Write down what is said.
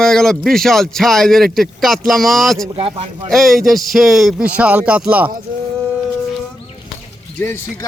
হয়ে গেল বিশাল সাইজের একটি কাতলা মাছ। এই যে সেই বিশাল কাতলা। যে।